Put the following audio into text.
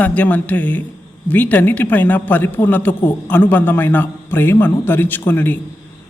సాధ్యమంటే వీటన్నిటిపైన పరిపూర్ణతకు అనుబంధమైన ప్రేమను ధరించుకొనుడి.